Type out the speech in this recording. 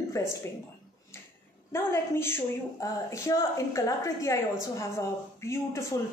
West Bengal. Now let me show you, here in Kalakriti I also have a beautiful